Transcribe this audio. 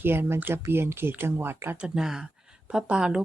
คียน บางจะเปียน เขตจังหวัดรัตนา พระปรารภ